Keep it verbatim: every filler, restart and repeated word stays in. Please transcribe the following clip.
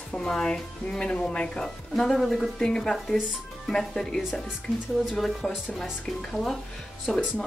For my minimal makeup. Another really good thing about this method is that this concealer is really close to my skin color, so it's not